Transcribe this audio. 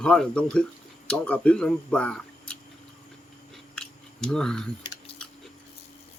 ทอดต้องพริกต้องกับพริกน้ำปลา